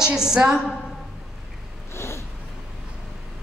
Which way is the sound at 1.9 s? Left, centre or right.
Left.